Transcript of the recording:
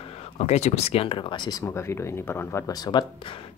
Oke, cukup sekian, terima kasih, semoga video ini bermanfaat buat sobat.